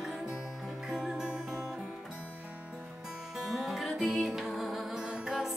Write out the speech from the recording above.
În grădină ca.